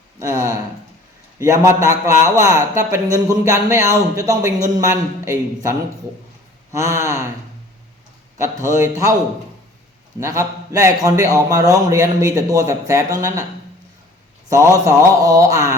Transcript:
อย่ามาตากล่าวว่า ถ้าเป็นเงินคุณกันไม่เอา จะต้องเป็นเงินมันไอ้สัน ห้า กระเทยเท่า นะครับและคนที่ออกมาร้องเรียนมีแต่ตัวแสบๆทั้งนั้นน่ะสสออ่า